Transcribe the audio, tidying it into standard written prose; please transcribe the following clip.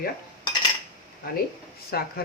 आणि साखर.